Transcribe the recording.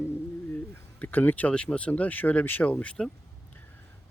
Bir klinik çalışmasında şöyle bir şey olmuştu.